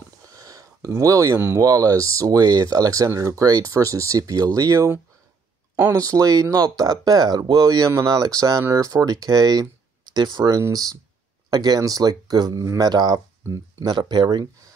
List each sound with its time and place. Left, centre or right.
0.2 s a sound: right
1.6 s speech: right
10.7 s speech: right